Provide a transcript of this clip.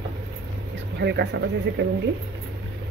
इसको हल्का सा बस ऐसे करूँगी।